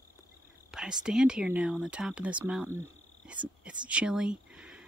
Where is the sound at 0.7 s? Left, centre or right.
Centre.